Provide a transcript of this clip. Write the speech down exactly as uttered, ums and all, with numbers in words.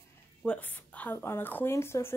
With, have on a clean surface.